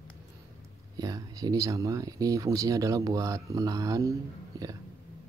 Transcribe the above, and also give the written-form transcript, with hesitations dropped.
Ya, sini sama. Ini fungsinya adalah buat menahan ya.